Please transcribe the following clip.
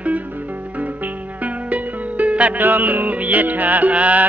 သတ်တော်မူရထား